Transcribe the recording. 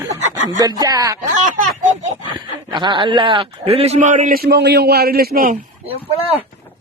Amberjack! Naka-unlock. Release mo ang iyong release mo. Yan pala.